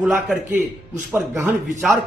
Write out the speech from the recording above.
बुला करके उस पर गहन विचार।